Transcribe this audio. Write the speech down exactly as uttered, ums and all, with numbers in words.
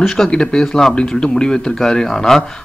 அனுஷ்கா கிட்ட பேசலாம் அப்படின்னு சொல்லிட்டு முடிவு எடுத்திருக்காரு. ஆனா